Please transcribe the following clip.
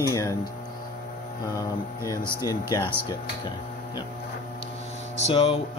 And the stand gasket. Okay, yeah. So